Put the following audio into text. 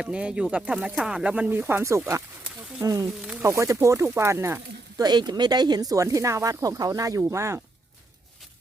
นี้อยู่กับธรรมชาติแล้วมันมีความสุขอ่ะ เขาก็จะโพสต์ทุกวันน่ะ ตัวเองจะไม่ได้เห็นสวนที่หน้าวัดของเขาน่าอยู่มาก